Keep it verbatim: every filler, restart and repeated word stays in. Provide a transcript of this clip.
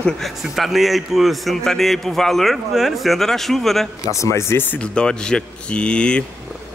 Se tá nem aí pro, se não tá nem aí pro valor, né? Você anda na chuva, né? Nossa, mas esse Dodge aqui...